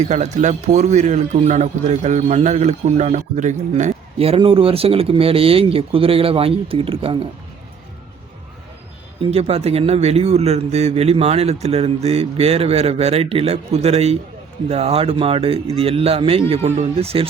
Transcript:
காலத்தில் போர் வீரர்களுக்கு உண்டான குதிரைகள், மன்னர்களுக்கு உண்டான குதிரைகள்னு 200 வருஷங்களுக்கு மேலேயே இங்கே குதிரைகளை வாங்கி விற்றுக்கிட்டு இருக்காங்க. இங்கே பார்த்தீங்கன்னா வெளியூர்லேருந்து, வெளி மாநிலத்திலேருந்து வேறு வேறு வெரைட்டியில் குதிரை, இந்த ஆடு மாடு இது எல்லாமே இங்கே கொண்டு வந்து சேல்ஸ்.